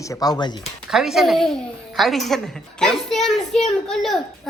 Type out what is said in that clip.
છે પાવભાજી ખાવી છે ને? ખાવી છે ને? કેમ? Same same colour.